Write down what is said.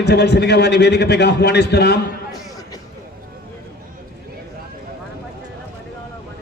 వారిని వేదికపైకి ఆహ్వానిస్తున్నాం.